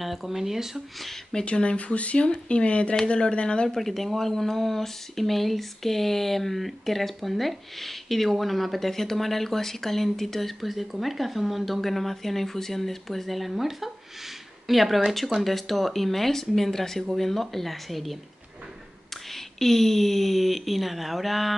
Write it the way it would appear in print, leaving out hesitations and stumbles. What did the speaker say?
De comer y eso, me he hecho una infusión y me he traído el ordenador porque tengo algunos emails que responder. Y digo, bueno, me apetecía tomar algo así calentito después de comer, que hace un montón que no me hacía una infusión después del almuerzo. Y aprovecho y contesto emails mientras sigo viendo la serie. Y nada, ahora.